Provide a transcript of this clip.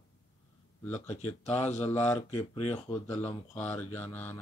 لکه چې تا زه لار کې پرېښودلم خوار جانانه.